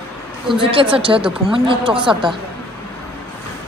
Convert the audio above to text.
ཁོ་ཚོ་སྐད་ཚ་བྲལ་དུ་བུ་མོ་གཉིད་དཀྲོག་སར་ད།